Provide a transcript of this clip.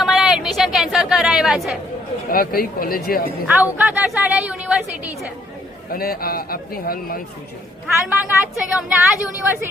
અમારા admission cancel કરાવ્યા છે. આ કઈ કોલેજ છે આપની? આ ઉકા તરસાડિયા યુનિવર્સિટી છે. અને આપની હાલ માંગ શું છે? હાલ માંગ આ જ છે કે અમને આ જ યુનિવર્સિટી.